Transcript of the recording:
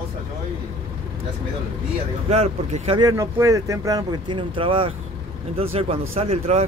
Yo y ya se me dio el día, digamos. Claro, porque Javier no puede temprano porque tiene un trabajo. Entonces cuando sale del trabajo.